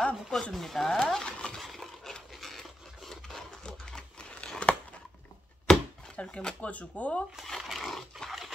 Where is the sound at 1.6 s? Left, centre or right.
Centre.